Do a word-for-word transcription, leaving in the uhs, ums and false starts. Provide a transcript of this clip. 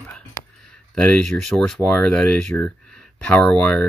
That is your source wire. That is your power wire.